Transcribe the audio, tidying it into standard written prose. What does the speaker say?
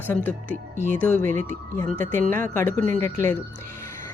అసంతృప్తి, ఏదో వెలితి. ఎంత తిన్నా కడుపు నిండట్లేదు.